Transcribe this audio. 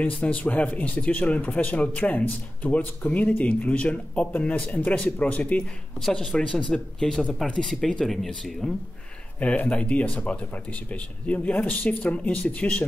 Instance, we have institutional and professional trends towards community inclusion, openness, and reciprocity, such as, for instance, the case of the participatory museum and ideas about the participation museum. You have a shift from institutional